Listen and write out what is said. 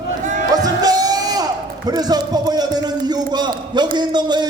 맞습니다. 그래서 뽑아야 되는 이유가 여기 있는 거예요.